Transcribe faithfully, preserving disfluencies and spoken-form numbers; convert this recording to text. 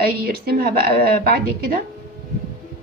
يرسمها بقى بعد كده.